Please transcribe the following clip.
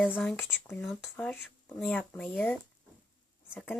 Yazan küçük bir not var. Bunu yapmayı sakın.